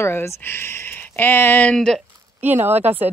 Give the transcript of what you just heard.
Rose. And, you know, like I said,